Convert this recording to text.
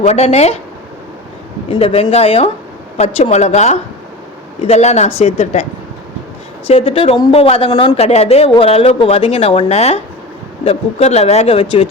உடனே இந்த வெங்காயம், பச்சை மிளகா இதெல்லாம் நான் சேர்த்துட்டேன். சேர்த்துட்டு ரொம்ப வதங்கணும்னு கிடையாது, ஓரளவுக்கு வதங்கின உடனே இந்த குக்கரில் வேக வச்சு.